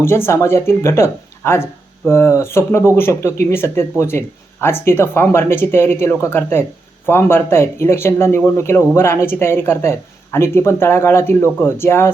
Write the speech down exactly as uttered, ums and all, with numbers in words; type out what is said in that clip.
बहुजन समाजातील घटक आज अ, स्वप्न बघू शकतो की मी सत्तेत पोहोचेल. आज तिथं फॉर्म भरण्याची तयारी ते लोक करतायत, फॉर्म भरतायत, इलेक्शनला, निवडणुकीला उभं राहण्याची तयारी करतायत आणि ती पण तळागाळातील लोक ज्या.